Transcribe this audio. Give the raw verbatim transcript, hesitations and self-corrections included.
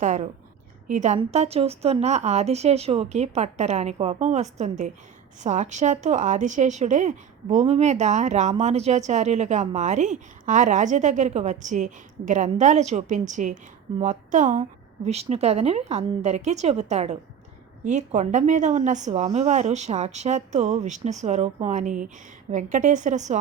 ఇదంతా చూస్తున్న ఆదిశేషువుకి పట్టరాని కోపం వస్తుంది. సాక్షాత్తు ఆదిశేషుడే భూమి మీద రామానుజాచార్యులుగా మారి ఆ రాజు దగ్గరకు వచ్చి గ్రంథాలు చూపించి మొత్తం విష్ణు కథని అందరికీ చెబుతాడు. ఈ కొండ మీద ఉన్న స్వామివారు సాక్షాత్తు విష్ణు స్వరూపం అని, వెంకటేశ్వర స్వామి.